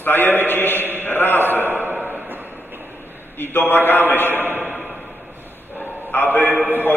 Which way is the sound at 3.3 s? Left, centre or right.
Left.